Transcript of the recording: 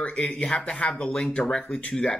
You have to have the link directly to that